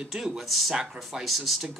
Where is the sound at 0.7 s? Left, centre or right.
Centre.